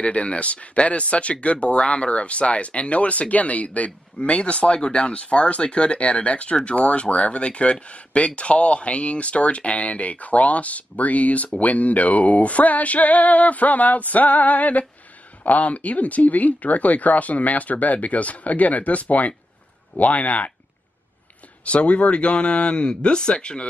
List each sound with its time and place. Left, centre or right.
0.0 s speech: left
4.2 s speech: left
21.6 s speech: left